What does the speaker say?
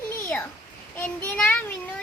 ഇല്ലയോ? എന്തിനാ മിന്നു?